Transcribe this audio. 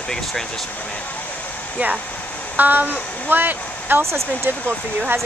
The biggest transition for me. Yeah. What else has been difficult for you? Has